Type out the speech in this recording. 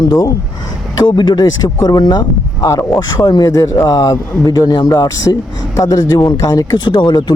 কেউ ভিডিওটা স্কিপ করবেন না। আর অসহায় মেয়েদের ভিডিও নিয়ে আমরা আসছি, তাদের জীবন কাহিনী কিছুটা হলেও তুলে।